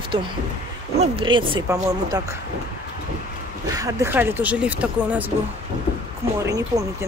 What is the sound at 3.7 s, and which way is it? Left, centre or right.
Speech, centre.